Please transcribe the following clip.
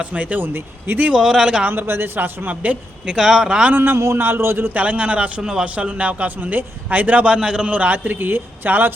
అయితే ఉంది. ఇది ఓవరాల్గా ఆంధ్రప్రదేశ్ రాష్ట్రం అప్డేట్. ఇక రానున్న 3-4 రోజులు తెలంగాణ రాష్ట్రంలో వర్షాలు ఉండే అవకాశం ఉంది. హైదరాబాద్ నగరంలో రాత్రికి చాలా